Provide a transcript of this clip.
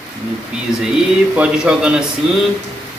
No piso aí, pode ir jogando assim.